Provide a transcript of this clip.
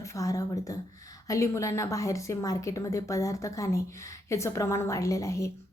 फार आवडतं. हल्ली मुलांना बाहेरचे मार्केटमध्ये पदार्थ खाणे ह्याचं प्रमाण वाढलेलं आहे.